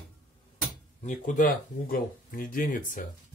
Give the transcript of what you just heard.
Никуда угол не денется.